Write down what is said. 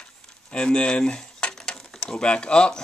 And then go back up.